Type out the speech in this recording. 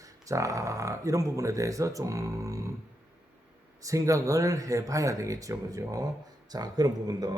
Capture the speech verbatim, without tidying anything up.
자, 이런 부분에 대해서 좀 생각을 해 봐야 되겠죠. 그죠? 자, 그런 부분들.